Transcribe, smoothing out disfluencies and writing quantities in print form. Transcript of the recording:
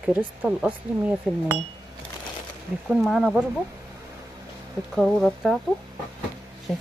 كريستال أصلي 100%. بيكون معانا برضو القارورة بتاعته.